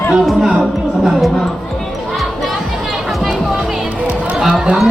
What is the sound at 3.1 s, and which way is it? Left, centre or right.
Music, centre.